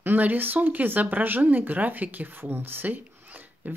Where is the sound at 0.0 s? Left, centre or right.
Right.